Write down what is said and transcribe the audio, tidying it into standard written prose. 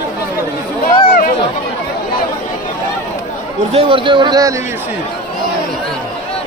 ورځي ورځي ورځي لوي شي.